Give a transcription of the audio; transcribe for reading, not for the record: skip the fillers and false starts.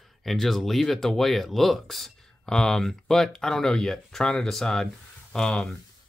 and just leave it the way it looks. But I don't know yet. Trying to decide.